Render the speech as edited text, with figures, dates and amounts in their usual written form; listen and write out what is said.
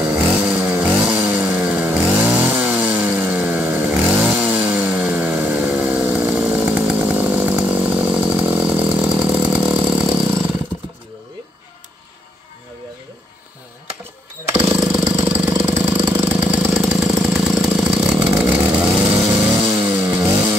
Really? Ngalian itu? Heeh.